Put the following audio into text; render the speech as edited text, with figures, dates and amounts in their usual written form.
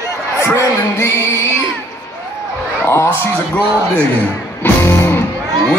Friend indeed. Oh, she's a gold digger.